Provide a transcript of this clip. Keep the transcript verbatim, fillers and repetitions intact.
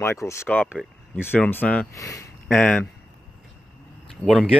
Microscopic. You see what I'm saying? And what I'm getting